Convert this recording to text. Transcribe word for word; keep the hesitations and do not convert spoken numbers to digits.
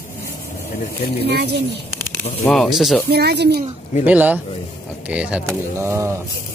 Ini aja nih. Mau susu? Milo aja, Milo. Milo. Milo. Oke, satu Milo.